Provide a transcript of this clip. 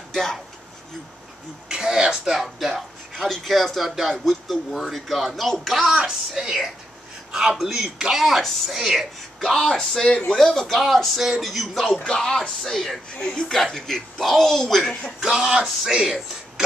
Doubt. You cast out doubt. How do you cast out doubt? With the word of God. No, God said. I believe God said. God said, whatever God said to you, no, God said. And you got to get bold with it. God said.